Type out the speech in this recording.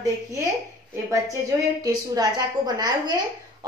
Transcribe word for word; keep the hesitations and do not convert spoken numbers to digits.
देखिए ये बच्चे जो है टेसू राजा को बनाए हुए हैं।